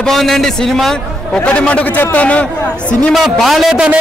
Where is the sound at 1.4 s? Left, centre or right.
Centre.